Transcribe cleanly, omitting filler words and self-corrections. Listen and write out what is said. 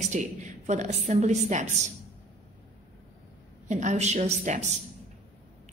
For the assembly steps, and I will show steps.